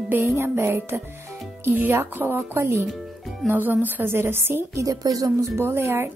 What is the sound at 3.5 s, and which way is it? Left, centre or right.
A woman's voice, right.